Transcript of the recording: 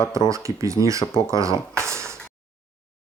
Трошки пізніше покажу.